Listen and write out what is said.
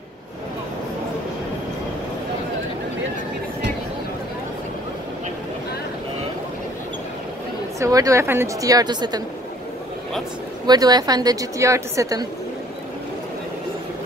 So where do I find the GTR to sit in? What? Where do I find the GTR to sit in?